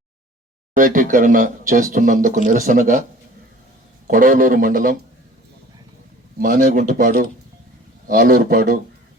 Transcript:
ప్రైవేటీకరణ చేస్తున్నందుకు నిరసనగా కొడవలూరు మండలం మానేగుంటపాడు, ఆలూరుపాడు,